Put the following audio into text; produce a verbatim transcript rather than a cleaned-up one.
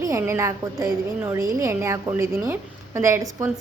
ಎಣ್ಣೆನ ಹಾಕೋತಾ ಇದ್ವಿ. ನೋಡಿ, ಇಲ್ಲಿ ಎಣ್ಣೆ ಹಾಕ್ಕೊಂಡಿದ್ದೀನಿ. ಒಂದೆರಡು ಸ್ಪೂನ್.